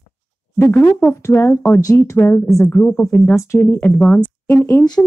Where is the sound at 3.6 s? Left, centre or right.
Left.